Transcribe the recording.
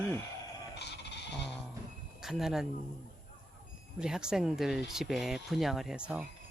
가난한 우리 학생들 집에 분양을 해서.